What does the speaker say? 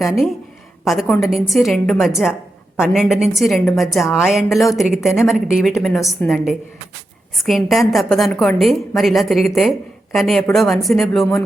కానీ 11 నుంచి 2 మధ్య, 12 నుంచి 2 మధ్య ఆ ఎండలో తిరిగితేనే మనకి డి విటమిన్ వస్తుందండి. స్కిన్ ట్యాన్ తప్పదనుకోండి మరి ఇలా తిరిగితే, కానీ ఎప్పుడో once in a blue moon.